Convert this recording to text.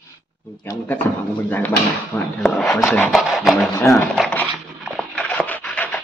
Kéo cắt sản phẩm của mình ra các bạn này, các bạn theo dõi quá trình của mình nhá.